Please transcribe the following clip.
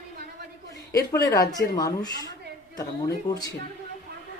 এর ফলে রাজ্যের মানুষ তারা মনে করছেন।